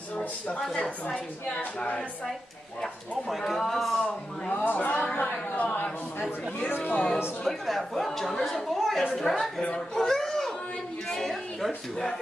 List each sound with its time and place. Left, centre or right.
0.7 s a woman's voice: left
1.6 s speech: left
3.3 s speech: centre
4.5 s speech: left
5.2 s a sound: left
6.7 s speech: left
7.4 s speech: centre
8.6 s a sound: centre
9.1 s speech: centre
9.9 s a sound: centre